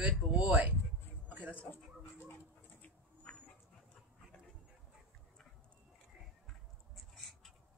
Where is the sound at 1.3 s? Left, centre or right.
Right.